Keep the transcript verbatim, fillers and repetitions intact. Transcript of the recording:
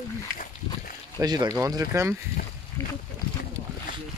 Takže takhle řekneme.